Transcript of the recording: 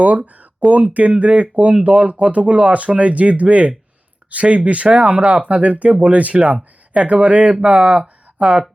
কোন কেন্দ্রে কোন দল কতগুলো আসনে জিতবে সেই বিষয়ে আমরা আপনাদেরকে বলেছিলাম। একেবারে।